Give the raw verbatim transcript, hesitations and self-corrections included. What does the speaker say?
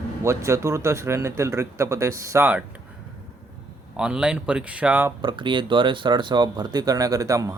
व चतुर्थ श्रेणीतील रिक्त पदे साठ ऑनलाईन परीक्षा प्रक्रियेद्वारे सरळ सेवा भरती करण्याकरिता. महा.